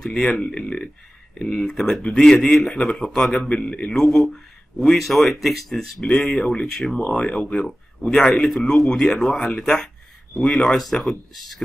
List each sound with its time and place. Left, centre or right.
0.0 s speech: centre
3.3 s speech: centre
3.9 s speech: centre